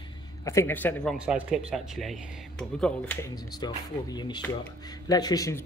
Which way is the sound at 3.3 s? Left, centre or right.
Centre.